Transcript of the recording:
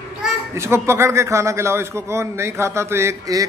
इसको पकड़ के खाना खिलाओ, इसको कौन नहीं खाता तो एक।